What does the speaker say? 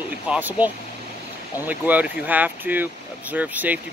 Possible. Only go out if you have to. Observe safety.